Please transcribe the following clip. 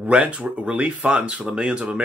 Rent relief funds for the millions of